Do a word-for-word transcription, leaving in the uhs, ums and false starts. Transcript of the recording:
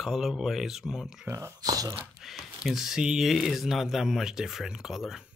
Colorway is more, so you can see it's not that much different color.